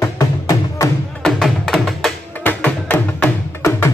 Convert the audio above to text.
(no speech)